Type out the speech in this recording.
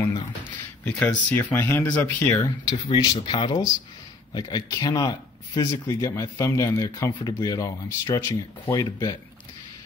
One though, because see, if my hand is up here to reach the paddles, like I cannot physically get my thumb down there comfortably at all. I'm stretching it quite a bit.